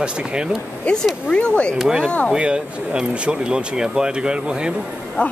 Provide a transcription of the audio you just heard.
Plastic handle. Is it really? And we are shortly launching our biodegradable handle.